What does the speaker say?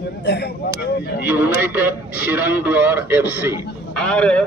United चिरांदुवार FC आरो।